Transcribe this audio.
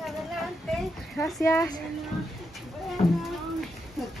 Adelante. Gracias. Bueno.